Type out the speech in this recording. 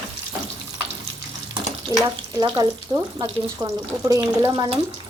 ఇలా ఇలా కలుపుతూ మగ్గించుకోండి. ఇప్పుడు ఇందులో మనం